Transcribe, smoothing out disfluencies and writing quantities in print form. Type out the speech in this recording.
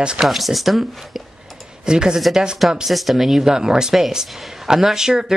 Desktop system is because it's a desktop system and you've got more space. I'm not sure if